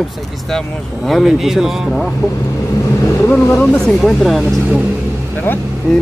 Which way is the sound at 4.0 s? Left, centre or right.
Centre.